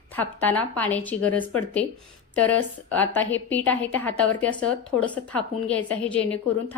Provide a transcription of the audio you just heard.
थापताना पाण्याची गरज पडते. तर आता हे पीठ आहे त्या हातावरती असं थोडंसं थापून घ्यायचं आहे, जेणेकरून.